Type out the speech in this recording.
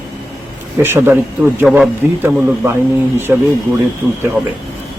পেশাদারিত্ব, জবাবদিহিতামূলক বাহিনী হিসাবে গড়ে তুলতে হবে।